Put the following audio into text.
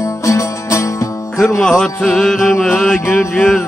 Kırma hatırımı gül yüzlüm.